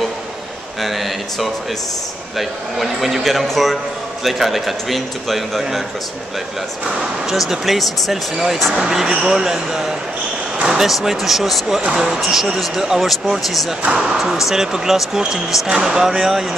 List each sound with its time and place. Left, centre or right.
0.7 s a man's voice: centre
7.2 s a man's voice: centre
12.2 s a man's voice: centre
13.8 s speech: centre
14.1 s a man's voice: centre